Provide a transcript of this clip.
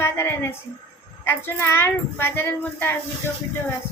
বাজারে এনেছি, তার জন্য আর বাজারের মধ্যে আর ভিডিও ফিডিও।